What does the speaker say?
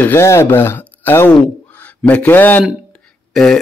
غابة أو مكان.